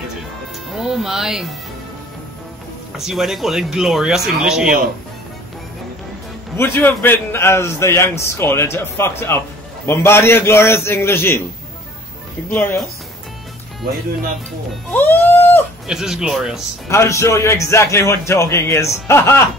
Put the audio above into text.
Oh my. I see why they call it glorious English ale. Would you have been, as the Yanks call it, fucked up? Bombardier Glorious English Ale. Glorious? What are you doing that for? Oh! It is glorious. I'll show you exactly what talking is. Ha ha!